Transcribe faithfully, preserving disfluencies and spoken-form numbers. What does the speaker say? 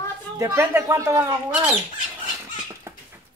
Depende cuánto van a jugar.